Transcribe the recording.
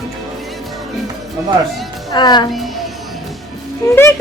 Mars. Ah. Hindi.